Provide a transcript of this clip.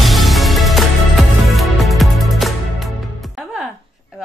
Ça va.